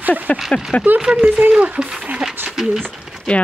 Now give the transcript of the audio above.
Look from this angle how fat she is.